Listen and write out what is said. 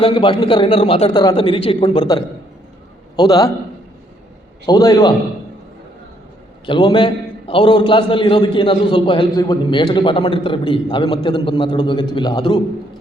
ಭಾಷಣಕಾರ ಏನಾದ್ರು ಮಾತಾಡ್ತಾರ ಅಂತ ನಿರೀಕ್ಷೆ ಇಟ್ಕೊಂಡು ಬರ್ತಾರೆ. ಹೌದಾ? ಹೌದಾ ಇಲ್ವಾ? ಕೆಲವೊಮ್ಮೆ ಅವ್ರವ್ರ ಕ್ಲಾಸ್ನಲ್ಲಿ ಇರೋದಕ್ಕೆ ಏನಾದರೂ ಸ್ವಲ್ಪ ಹೆಲ್ಪ್ ಸಿಗ್ಬೋದು. ನಿಮ್ಮ ಮೇಷ್ಟ್ರು ಪಾಠ ಮಾಡಿರ್ತಾರೆ ಬಿಡಿ, ನಾವೇ ಮತ್ತೆ ಅದನ್ನು ಬಂದು ಮಾತಾಡೋದು ಅಗತ್ಯವಿಲ್ಲ. ಆದರೂ.